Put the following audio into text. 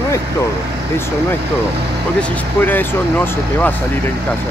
No es todo, eso no es todo, porque si fuera eso no se te va a salir el caza.